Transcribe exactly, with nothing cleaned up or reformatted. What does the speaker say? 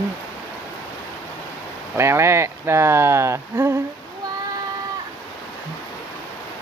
Lele dah. Dua.